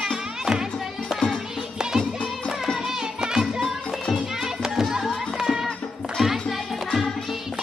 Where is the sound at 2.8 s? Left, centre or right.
Centre.